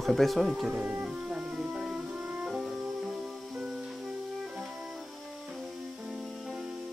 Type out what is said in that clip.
Coge peso y quiere. Vale, y el padre.